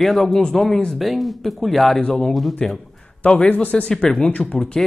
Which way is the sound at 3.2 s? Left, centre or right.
Left.